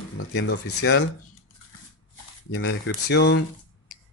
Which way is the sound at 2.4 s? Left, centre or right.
Left.